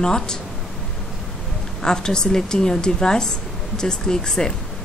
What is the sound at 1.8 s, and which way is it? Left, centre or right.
A woman's voice, centre.